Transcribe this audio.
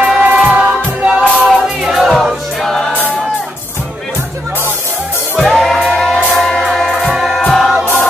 Below the ocean.